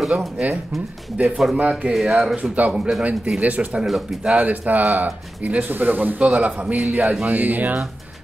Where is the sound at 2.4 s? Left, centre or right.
Right.